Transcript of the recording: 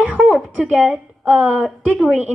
Hope to get a degree in.